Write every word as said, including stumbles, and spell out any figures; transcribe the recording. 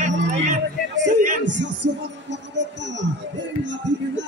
Sensacional guardameta en la.